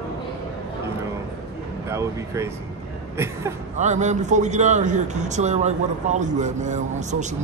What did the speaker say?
You know, that would be crazy. All right, man, before we get out of here, can you tell everybody where to follow you at, man, on social